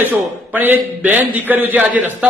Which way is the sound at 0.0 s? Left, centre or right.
Right.